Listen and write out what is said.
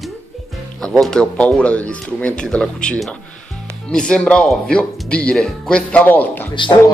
A volte ho paura degli strumenti della cucina. Mi sembra ovvio dire questa volta.